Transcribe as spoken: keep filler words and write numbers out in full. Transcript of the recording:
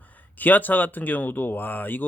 기아차 같은 경우도 와, 이거.